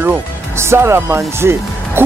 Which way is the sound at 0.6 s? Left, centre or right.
Right.